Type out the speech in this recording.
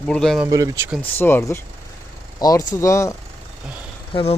Burada hemen böyle bir çıkıntısı vardır. Artı da hemen.